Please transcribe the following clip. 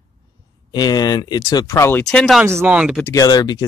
And it took probably 10 times as long to put together because